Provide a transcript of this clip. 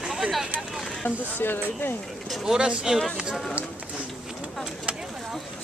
პანდუსი არ არის და 200 ევრო.